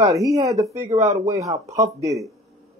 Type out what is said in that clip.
He had to figure out a way how Puff did it.